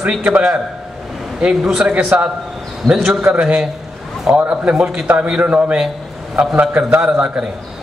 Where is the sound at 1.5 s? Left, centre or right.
Centre.